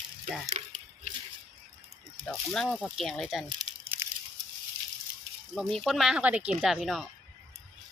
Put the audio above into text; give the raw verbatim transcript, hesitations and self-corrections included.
จ้ะ ดอกกำลังพอแกงเลยจ้ะนี่ บ่มีคนมาเขาก็ได้กินจ้ะพี่น้อง